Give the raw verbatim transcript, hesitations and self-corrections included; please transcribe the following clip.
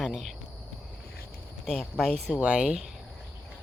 เนี่ย แตกใบสวย